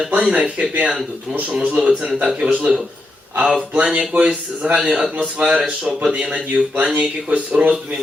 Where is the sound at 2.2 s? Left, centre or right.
Centre.